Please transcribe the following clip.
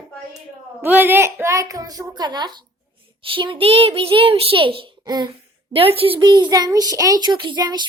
Böyle like'ımız bu kadar. Şimdi bizim şey 401 izlenmiş, en çok izlenmiş.